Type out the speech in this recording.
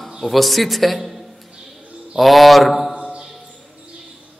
उपस्थित है। और।